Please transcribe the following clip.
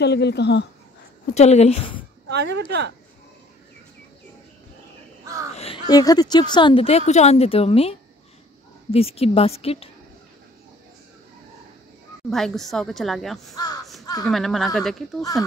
चल गए कहाँ? वो चल गए। आजा बेटा। एक हाथ चिप्स आन देते, कुछ आन देते mummy, biscuit basket. भाई गुस्सा होकर चला गया क्योंकि मैंने मना कर दिया कि तू।